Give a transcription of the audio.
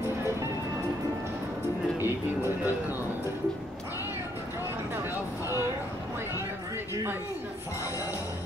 Hear you when I come. That was the whole point of Nick Bites.